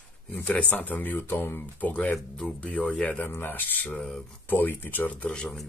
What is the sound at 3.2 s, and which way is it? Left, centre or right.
Speech, left.